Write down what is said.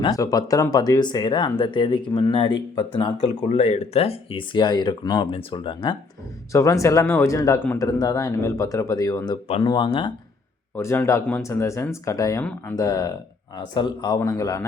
So பத்திரம் பதிவு செய்கிற அந்த தேதிக்கு முன்னாடி 10 நாட்களுக்குள்ளே எடுத்த ஈஸியாக இருக்கணும் அப்படின்னு சொல்கிறாங்க. ஸோ ஃப்ரெண்ட்ஸ், எல்லாமே ஒரிஜினல் டாக்குமெண்ட் இருந்தால் தான் இனிமேல் பத்திரப்பதிவு வந்து பண்ணுவாங்க. ஒரிஜினல் டாக்குமெண்ட்ஸ் இந்த சென்ஸ் கட்டாயம் அந்த அசல் ஆவணங்களான.